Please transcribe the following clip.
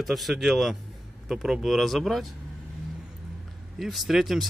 Это все дело попробую разобрать. И встретимся.